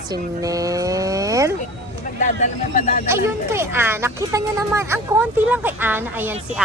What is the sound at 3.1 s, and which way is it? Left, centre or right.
A woman's voice, centre.